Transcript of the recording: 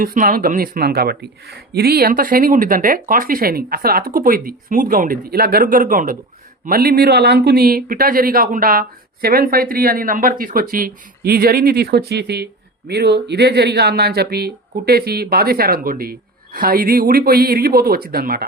చూస్తున్నాను, గమనిస్తున్నాను కాబట్టి. ఇది ఎంత షైనింగ్ ఉండిద్ది అంటే కాస్ట్లీ షైనింగ్, అసలు అతుక్కుపోయిద్ది, స్మూత్గా ఉండిద్ది, ఇలా గరుగ్గా ఉండదు. మళ్ళీ మీరు అలా అనుకుని పిట్టా జరీ కాకుండా 753 అని నంబర్ తీసుకొచ్చి ఈ జరీని తీసుకొచ్చేసి మీరు ఇదే జరీగా అన్నా అని చెప్పి కుట్టేసి బాధేశారనుకోండి, ఇది ఊడిపోయి ఇరిగిపోతూ వచ్చింది అనమాట.